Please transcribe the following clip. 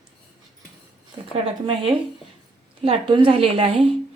तर कडक मग हे लाटून झालेलं आहे.